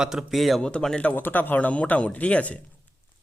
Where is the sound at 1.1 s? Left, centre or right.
Left.